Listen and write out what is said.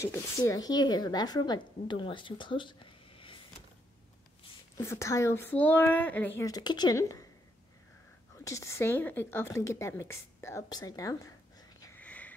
You can see that here, here's the bathroom. I don't want it too close. With a tile floor, and then here's the kitchen, which is the same. I often get that mixed upside down.